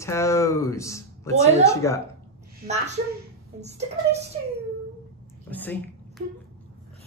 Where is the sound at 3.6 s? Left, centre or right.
Right.